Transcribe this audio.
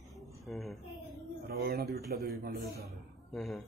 रवाना विठ्ठला देवी पंडा चालू।